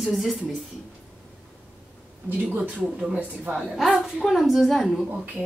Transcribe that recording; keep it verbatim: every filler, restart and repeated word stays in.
It was just messy. Did you go through domestic violence? Ah, kulikuwa na mzozano. Okay.